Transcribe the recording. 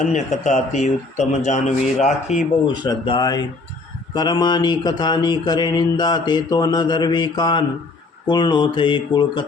અન્ય કથાથી ઉત્તમ જાનવી રાખી બહુ શ્રદ્ધાય. કર્માની કથાની કરે નિંદા તે તો ન ધરવી કાન. કુળનો થઈ કુળ.